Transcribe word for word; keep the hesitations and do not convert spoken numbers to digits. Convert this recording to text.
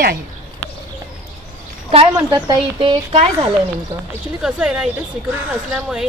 आहे. काय म्हणतात ताई, इथे काय झालंय नेमकं? ॲक्च्युली कसं आहे ना, इथे सिक्युरिटी नसल्यामुळे.